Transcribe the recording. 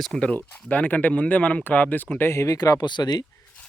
తీసుకుంటారు. దానికంటే ముందే మనం క్రాప్ తీసుకుంటే హెవీ క్రాప్ వస్తుంది.